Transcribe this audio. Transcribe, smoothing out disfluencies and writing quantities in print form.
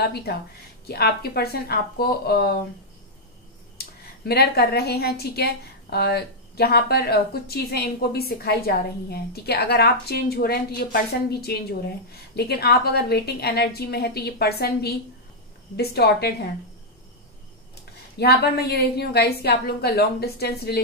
भी था कि आपके पर्सन आपको मिरर कर रहे हैं, ठीक है। यहाँ पर कुछ चीजें इनको भी सिखाई जा रही हैं, ठीक है। अगर आप चेंज हो रहे हैं तो ये पर्सन भी चेंज हो रहे हैं, लेकिन आप अगर वेटिंग एनर्जी में है तो ये पर्सन भी डिस्टॉर्टेड हैं। यहाँ पर मैं ये देख रही हूँ गाइस कि आप लोगों का लॉन्ग डिस्टेंस।